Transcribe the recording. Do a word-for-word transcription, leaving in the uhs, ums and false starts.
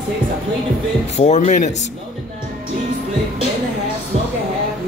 Six, I plead the fifth. Four minutes. No deny, leave split in the half, smoke a half.